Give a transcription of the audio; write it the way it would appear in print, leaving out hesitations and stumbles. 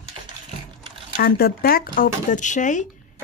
And the back of the tray.